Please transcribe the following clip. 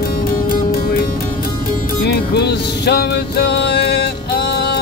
Kuz şamtay.